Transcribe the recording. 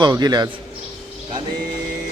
भाव गेले आज? कांदे.